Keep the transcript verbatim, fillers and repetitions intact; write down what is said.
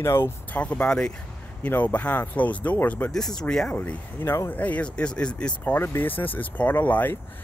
You know, talk about it, you know, behind closed doors, but this is reality. You know, hey, it's, it's, it's, it's part of business. It's part of life.